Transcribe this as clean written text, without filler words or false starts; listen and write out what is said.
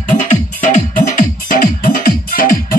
(no speech)